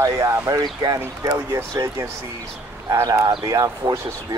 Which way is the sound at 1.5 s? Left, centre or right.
Right.